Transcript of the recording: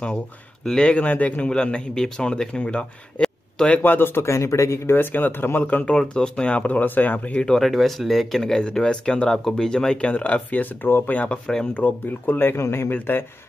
वो लेग नहीं देखने को मिला, नहीं बीप साउंड देखने को मिला। तो एक बात दोस्तों कहनी पड़ेगी कि डिवाइस के अंदर थर्मल कंट्रोल दोस्तों यहाँ पर थोड़ा सा यहाँ पर हीट हो रहा है डिवाइस, लेकिन गाइस डिवाइस के अंदर आपको BGMI के अंदर FPS drop, यहाँ पर फ्रेम ड्रॉप बिल्कुल देखने को नहीं मिलता है।